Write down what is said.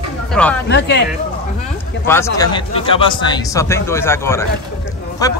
Pronto. Quase que a gente ficava sem. Só tem dois agora. Foi.